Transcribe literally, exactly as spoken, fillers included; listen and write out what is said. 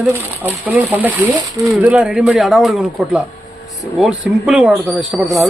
పిల్లల పండక్కి ఇదిలా రెడీమేడ్ అడావుడి కొనుక్కోట్లా, ఓల్ సింపుల్ వాడుతున్నారు, ఇష్టపడుతున్నారు.